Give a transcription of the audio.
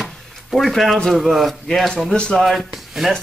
40 pounds of gas on this side, and that's